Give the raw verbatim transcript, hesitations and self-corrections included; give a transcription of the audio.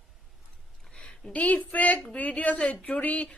Deep fake video से जुड़ी।